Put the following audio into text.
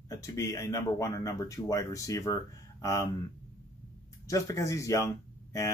to be a number one or number two wide receiver, just because he's young.